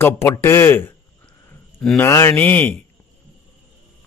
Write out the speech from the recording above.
நாணி.